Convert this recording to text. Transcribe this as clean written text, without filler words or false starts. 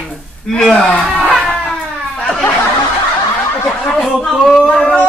Lah. Cukup.